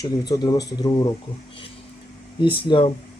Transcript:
1992 року. Після